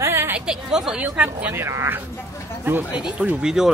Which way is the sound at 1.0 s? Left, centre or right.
Right.